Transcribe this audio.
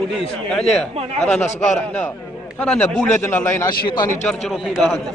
بوليس علاه؟ رانا صغار احنا، رانا بولادنا، الله ينعل الشيطان يجرجروا فينا هكذا.